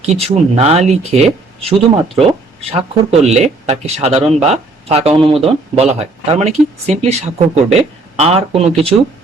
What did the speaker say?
কিছু না লিখে শুধুমাত্র স্বাক্ষর করলে তাকে সাধারণ বা ফাঁকা অনুমোদন বলা হয়। তার মানে কি, সিম্পলি স্বাক্ষর করবে, আর কোনো কিছু।